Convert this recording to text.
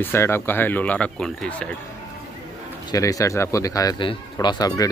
इस साइड आपका है लोलारक कुंड, इस साइड। चलिए इस साइड से आपको दिखा देते हैं, थोड़ा सा अपडेट।